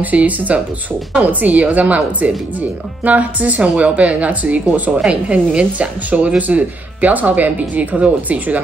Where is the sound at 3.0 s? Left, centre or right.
Right.